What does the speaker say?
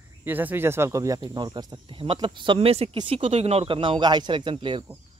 यशस्वी जायसवाल को भी आप इग्नोर कर सकते हैं। मतलब सब में से किसी को तो इग्नोर करना होगा high selection player को।